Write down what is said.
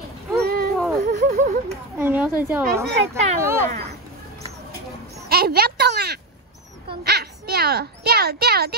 哎，你要睡觉了。太大了啦！哎，不要动啊！啊，掉了，掉了，掉了，掉。